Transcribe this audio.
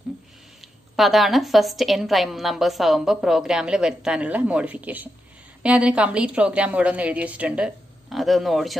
അപ്പം അതാണ് first N prime numbers ആകുമ്പോൾ പ്രോഗ്രാമിൽ വരുത്താനുള്ള മോഡിഫിക്കേഷൻ. പിന്നെ അതിന് കംപ്ലീറ്റ് പ്രോഗ്രാം ഇവിടെ ഒന്ന് എഴുതി വെച്ചിട്ടുണ്ട്, അതൊന്ന് ഓടിച്ചു.